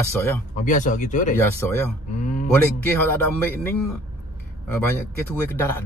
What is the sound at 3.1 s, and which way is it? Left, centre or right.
Speech, centre.